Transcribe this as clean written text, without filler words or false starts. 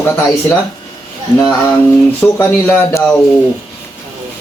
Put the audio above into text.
Katay sila na ang suka nila daw.